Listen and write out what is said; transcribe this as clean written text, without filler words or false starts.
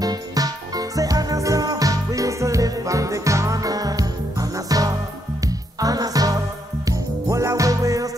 Say Anasa, we used to live on the corner. Anasa, Anasa, all we used.